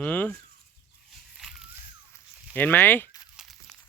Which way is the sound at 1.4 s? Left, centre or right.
Centre.